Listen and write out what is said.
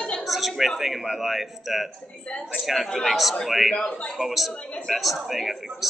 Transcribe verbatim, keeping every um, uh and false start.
Such a great thing in my life that I cannot really explain what was the best thing I've